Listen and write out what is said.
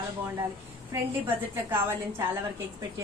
బాగుండాలి, friendly budget లో కావాలి అని చాలా వరకు ఎక్స్పెక్ట్.